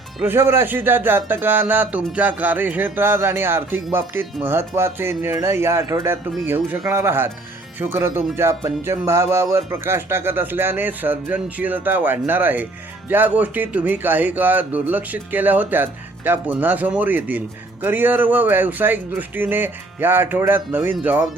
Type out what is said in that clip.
वृषभ राशीच्या जातकांना तुमच्या कार्यक्षेत्रात आणि आर्थिक बाबतीत महत्त्वाचे निर्णय या आठवड्यात तुम्ही घेऊ शकणार आहात. शुक्र तुमच्या पंचम भावावर प्रकाश टाकत असल्याने सर्जनशीलता वाढणार आहे. ज्या गोष्टी तुम्ही काही काळ दुर्लक्षित केल्या होत्या त्या पुन्हा समोर येतील. करिअर व व्यावसायिक दृष्टीने या आठवड्यात नवीन जबाबदारी.